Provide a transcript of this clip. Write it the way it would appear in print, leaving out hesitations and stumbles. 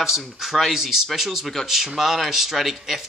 Have some crazy specials. We've got Shimano Stradic F.